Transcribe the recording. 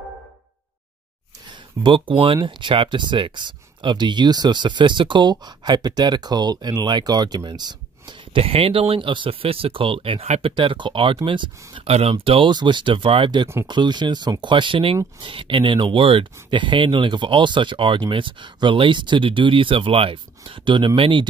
Book 1, Chapter 6, of the Use of Sophistical, Hypothetical, and Like Arguments. The handling of sophistical and hypothetical arguments are of those which derive their conclusions from questioning, and in a word, the handling of all such arguments relates to the duties of life, though the many